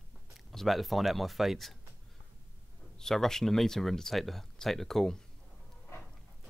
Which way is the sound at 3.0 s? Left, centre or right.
Centre.